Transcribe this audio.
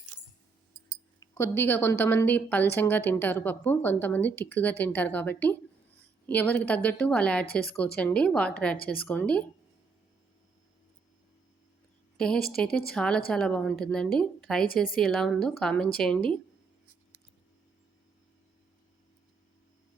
కొద్దిగా కొంతమంది పల్చంగా తింటారు పప్పు, కొంతమంది తిక్కుగా తింటారు కాబట్టి ఎవరికి తగ్గట్టు వాళ్ళు యాడ్ చేసుకోవచ్చండి. వాటర్ యాడ్ చేసుకోండి. టేస్ట్ అయితే చాలా చాలా బాగుంటుందండి. ట్రై చేసి ఎలా ఉందో కామెంట్ చేయండి.